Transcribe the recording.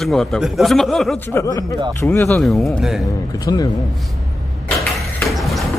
것 같다고. 50만 원으로 줄여달라고. 좋은 회사네요. 네. 괜찮네요.